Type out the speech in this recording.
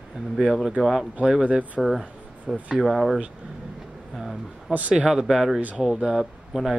And then be able to go out and play with it for a few hours. I'll see how the batteries hold up. When I